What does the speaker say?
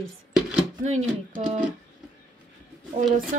Nu-i nimic, o lăsăm.